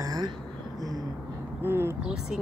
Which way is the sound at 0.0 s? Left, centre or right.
Right.